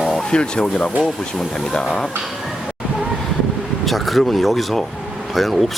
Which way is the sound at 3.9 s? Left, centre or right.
Centre.